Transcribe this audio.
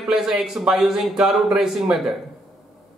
Plus x by using curve tracing method.